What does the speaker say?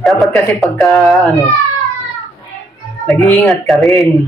Dapat kasi pagka ano, nag-iingat ka rin.